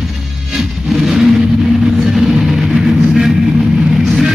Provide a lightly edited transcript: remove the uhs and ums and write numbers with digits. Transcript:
(no speech)